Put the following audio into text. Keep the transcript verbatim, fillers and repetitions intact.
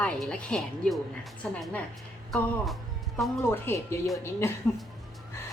ล่และแขนอยู่นะ ฉะนั้นน่ะก็ต้อง rotate เยอะๆนิดนึง